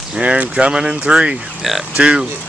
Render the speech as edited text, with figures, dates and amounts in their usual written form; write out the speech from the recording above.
And coming in 3, 2.